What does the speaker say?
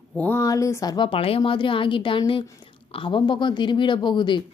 உன் ஆளு சர்வா பழைய மாதிரி ஆகிட்டான்னு அவன் பக்கம் திரும்பிட போகுது.